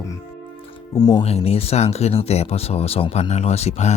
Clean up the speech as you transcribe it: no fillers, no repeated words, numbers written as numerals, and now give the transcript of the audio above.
อุโมงค์แห่งนี้สร้างขึ้นตั้งแต่พ.ศ. 2515